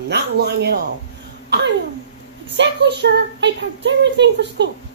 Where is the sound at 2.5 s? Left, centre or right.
Right.